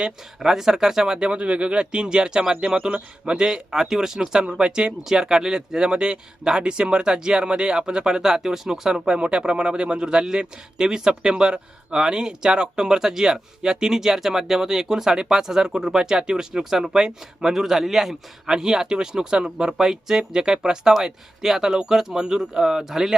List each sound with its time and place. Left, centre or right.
0.3 s speech: centre
3.4 s speech: centre
9.0 s speech: right; by 23.1 s centre